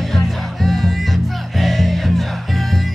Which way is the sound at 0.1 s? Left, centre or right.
Centre.